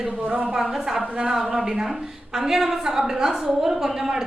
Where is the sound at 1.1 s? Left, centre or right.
Centre.